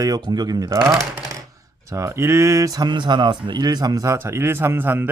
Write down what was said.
공격입니다. 자, 1, 3, 4 나왔습니다. 1, 3, 4. 자, 1, 3, 4인데.